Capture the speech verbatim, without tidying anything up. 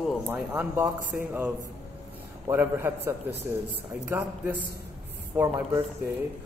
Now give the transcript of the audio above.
My unboxing of whatever headset this is. I got this for my birthday.